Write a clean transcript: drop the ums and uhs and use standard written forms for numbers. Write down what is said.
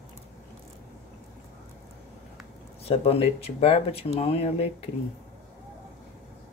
Sabonete de barba, de mão e alecrim.